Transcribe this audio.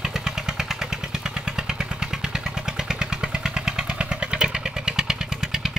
(no speech)